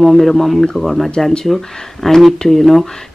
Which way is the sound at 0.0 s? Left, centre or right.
Centre.